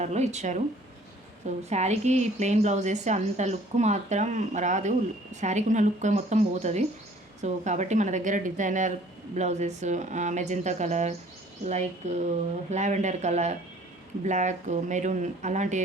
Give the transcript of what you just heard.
కలర్లో ఇచ్చారు. సో శారీకి ప్లెయిన్ బ్లౌజ్ వేస్తే అంత లుక్ మాత్రం రాదు, శారీకి ఉన్న లుక్ మొత్తం పోతుంది. సో కాబట్టి మన దగ్గర designer blouses magenta colour, like lavender colour, black, maroon అలాంటి.